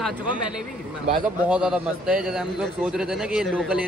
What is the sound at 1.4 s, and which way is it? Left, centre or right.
A man's voice, centre.